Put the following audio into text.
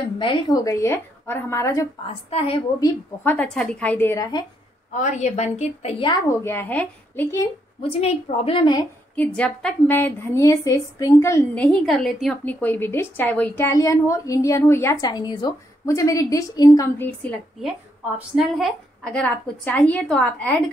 Melt हो गई है और हमारा जो पास्ता है वो भी बहुत अच्छा दिखाई दे रहा है और ये बनके तैयार हो गया है। लेकिन मुझ में एक प्रॉब्लम है कि जब तक मैं धनिए से स्प्रिंकल नहीं कर लेती हूँ अपनी कोई भी डिश, चाहे वो इटालियन हो, इंडियन हो या चाइनीज़ हो, मुझे मेरी डिश इनकम्प्लीट सी लगती है। ऑप्शनल है, अगर आपको चाहिए तो आप ऐड।